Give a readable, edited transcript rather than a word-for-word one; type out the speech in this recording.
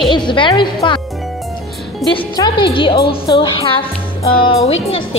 Is very fast. This strategy also has weaknesses.